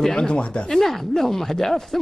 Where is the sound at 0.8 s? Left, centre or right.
Centre.